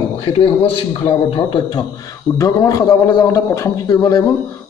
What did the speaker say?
সেইটোৱে হ'ব শৃংখলাবদ্ধ তথ্য। ঊৰ্ধ্বক্ৰমত সজাবলৈ যাওঁতে প্ৰথম কি কৰিব লাগিব?